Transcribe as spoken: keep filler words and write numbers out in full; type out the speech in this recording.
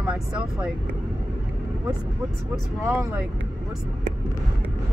Myself, like, what's what's what's wrong? Like, what's